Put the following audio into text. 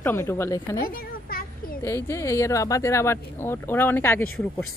Tomato বলে এখানে। তো এই যে এর আবাদ, এরা আবার ওরা অনেক আগে শুরু করছে।